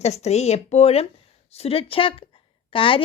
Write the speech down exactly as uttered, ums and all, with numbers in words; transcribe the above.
സ്ത്രീ എപ്പോഴും സുരക്ഷാ കാര്യ.